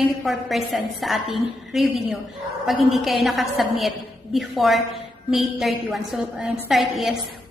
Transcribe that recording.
24% sa ating revenue pag hindi kayo nakasubmit before May 31. So, start is